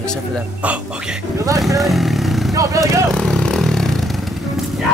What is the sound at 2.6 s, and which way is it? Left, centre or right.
Speech, right.